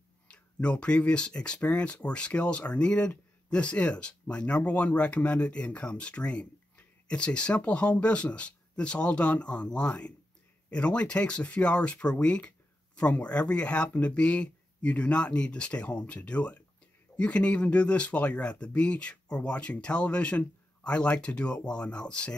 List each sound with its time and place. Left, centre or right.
0.3 s speech: centre